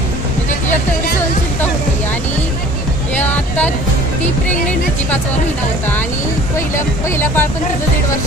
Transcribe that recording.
म्हणजे तिच्यात तेवढी सहनशीलता होती. आणि आता ती प्रेग्नेंट होती, पाचवा महिना होता आणि पहिला पहिला बाळ पण तिचं 1.5 वर्ष.